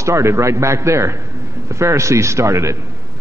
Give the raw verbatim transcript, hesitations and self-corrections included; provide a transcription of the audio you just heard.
Started right back there. The Pharisees started it.